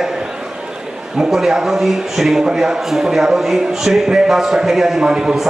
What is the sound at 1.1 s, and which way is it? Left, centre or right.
A man's voice, centre.